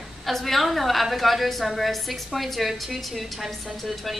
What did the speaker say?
As we all know, Avogadro's number is 6.022 times 10 to the